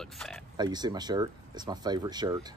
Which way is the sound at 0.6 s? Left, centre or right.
Centre.